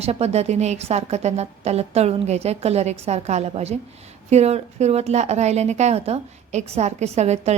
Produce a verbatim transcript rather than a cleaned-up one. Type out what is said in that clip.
अशा पद्धतीने एकसारखं त्यांना त्याला तळून घ्यायचं आहे. कलर एकसारखा आला पाहिजे. फिरव फिरवत राहिल्याने काय होतं, एकसारखे सगळे तळ.